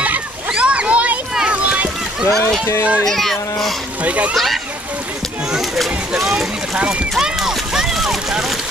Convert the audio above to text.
Go, Kaylee and Jenna. Are you guys done? Okay, we need the paddle.